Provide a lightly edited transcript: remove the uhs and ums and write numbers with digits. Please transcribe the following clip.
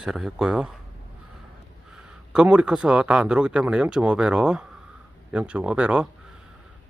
새로 했고요. 건물이 커서 다 안 들어오기 때문에 0.5배로.